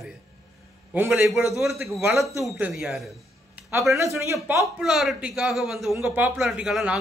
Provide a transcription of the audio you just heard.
உங்களை இவ்வளவு தூரத்துக்கு வளர்த்து விட்டது யாரு? அப்புறம் என்ன சொன்னீங்க? பாப்புலாரிட்டிக்காக வந்து உங்க பாப்புலாரிட்டிக்காக நாங்கள்.